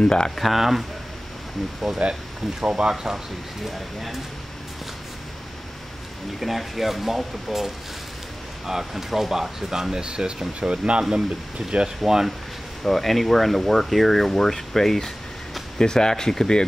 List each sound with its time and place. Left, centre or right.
0.0 s speech: left
0.4 s speech: centre
2.0 s speech: right
2.6 s speech: right
3.6 s speech: centre
6.4 s speech: centre
10.0 s speech: right
12.0 s speech: centre
12.8 s speech: centre